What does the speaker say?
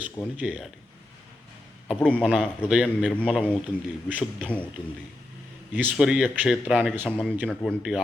చేసుకొని చేయాలి. అప్పుడు మన హృదయం నిర్మలమవుతుంది, విశుద్ధమవుతుంది. ఈశ్వరీయ క్షేత్రానికి సంబంధించినటువంటి.